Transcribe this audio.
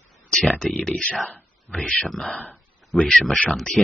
亲爱的伊丽莎，为什么？为什么上天？